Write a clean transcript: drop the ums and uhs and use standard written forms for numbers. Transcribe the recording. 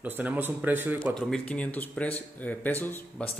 Los tenemos a un precio de 4,500 pesos, bastante.